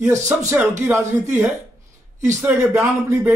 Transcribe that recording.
ये सबसे हल्की राजनीति है। इस तरह के बयान अपनी।